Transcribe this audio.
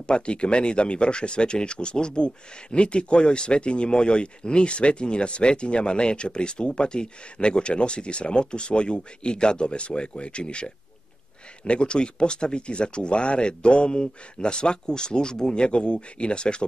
K meni da mi vrše svećeničku službu, niti kojoj svetinji mojoj, ni svetinji nad svetinjama neće pristupati, nego će nositi sramotu svoju i gadove svoje koje činiše. Nego ću ih postaviti za čuvare domu, na svaku službu njegovu i na sve što